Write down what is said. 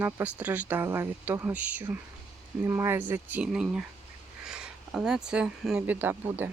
Вона постраждала від того, що немає затінення. Але це не біда буде.